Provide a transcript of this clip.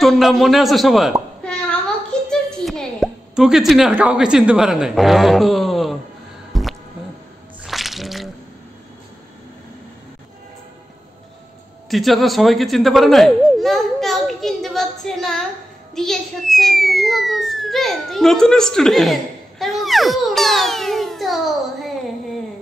তোর নাম মনে আছে সবার? হ্যাঁ, আমাকে তো চিনে। তোকে চিনে, আর কাউকে চিনতে পারে নাই। টিচাররা সবাইকে চিনতে পারে নাই? না, কাউকে চিনতে পারছে না। জিজ্ঞেস হচ্ছে তুমি নতুন স্টুডেন্ট? নতুন স্টুডেন্ট। তারপর না, তুমি তো, হ্যাঁ হ্যাঁ।